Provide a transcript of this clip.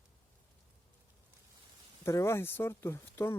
Переваги сорту в тому,